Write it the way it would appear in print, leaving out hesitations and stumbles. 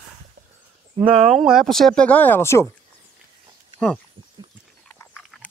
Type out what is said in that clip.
Não é pra você pegar ela, Silvio.